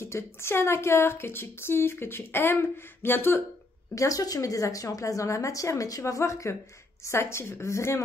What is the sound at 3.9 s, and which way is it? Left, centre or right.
A woman's voice, left.